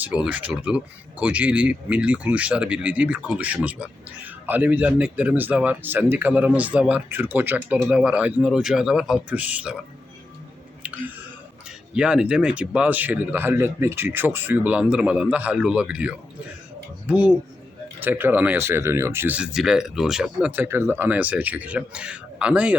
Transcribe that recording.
Oluşturduğu Kocaeli Milli Kuruluşlar Birliği diye bir kuruluşumuz var. Alevi derneklerimiz de var, sendikalarımız da var, Türk Ocakları da var, Aydınlar Ocağı da var, Halk Kürsüsü de var. Yani demek ki bazı şeyleri de halletmek için çok suyu bulandırmadan da hallolabiliyor. Bu tekrar anayasaya dönüyorum. Şimdi siz dile doğru şey yaptın, ben tekrar da anayasaya çekeceğim. Anayasa.